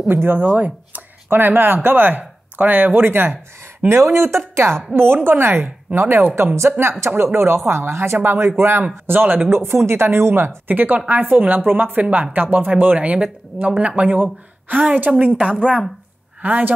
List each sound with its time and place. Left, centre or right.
0.1 s a woman's voice: right
0.5 s speech: right
1.3 s speech: right
3.9 s speech: right
4.9 s a woman's voice: right
6.3 s a woman's voice: right
9.5 s speech: right
10.7 s speech: right
16.3 s a woman's voice: right